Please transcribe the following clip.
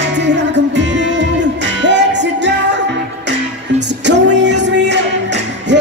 I completely wanna let you down. So come and use me up.